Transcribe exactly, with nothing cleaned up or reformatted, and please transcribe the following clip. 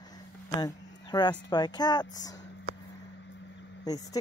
Uh, harassed by cats. They stick.